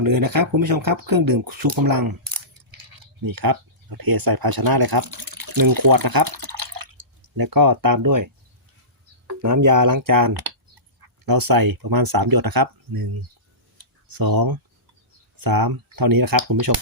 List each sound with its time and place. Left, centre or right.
0.0 s speech: right
9.4 s speech: right
14.1 s speech: right